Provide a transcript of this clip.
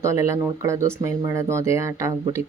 ಅಲ್ಲೆಲ್ಲ ನೋಡ್ಕೊಳ್ಳೋದು, ಸ್ಮೈಲ್ ಮಾಡೋದು, ಅದೇ ಆಟ ಆಗ್ಬಿಟ್ಟಿತ್ತು.